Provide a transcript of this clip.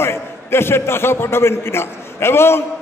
দেশে টাকা পাঠাবেন কিনা এবং।